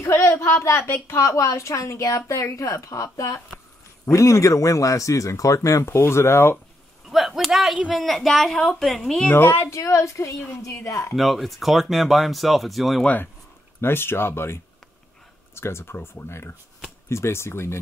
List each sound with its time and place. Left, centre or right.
0.0 s a sound: left
1.1 s a woman's voice: left
5.9 s speech: left
7.1 s a sound: centre
7.9 s speech: centre
9.3 s speech: left
9.8 s a woman's voice: left
11.1 s speech: centre
13.7 s speech: left